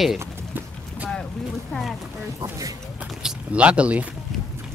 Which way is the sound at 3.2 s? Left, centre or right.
Centre.